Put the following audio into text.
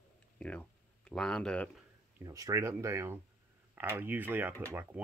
You know, lined up, you know, straight up and down. I put like